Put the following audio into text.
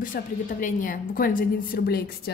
Быстрое приготовление, буквально за 11 рублей, кстати.